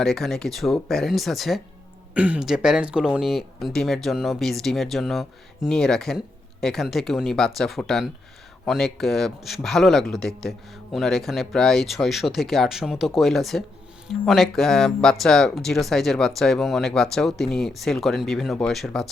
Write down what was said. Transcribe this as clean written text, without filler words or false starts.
আর এখানে কিছু প্যারেন্টস আছে, যে প্যারেন্টসগুলো উনি ডিমের জন্য, বীজ ডিমের জন্য নিয়ে রাখেন। এখান থেকে উনি বাচ্চা ফোটান। অনেক ভালো লাগলো দেখতে। ওনার এখানে প্রায় 600 থেকে 800 মতো কোয়েল আছে। অনেক বাচ্চা, জিরো সাইজের বাচ্চা এবং অনেক বাচ্চাও তিনি সেল করেন, বিভিন্ন বয়সের বাচ্চা।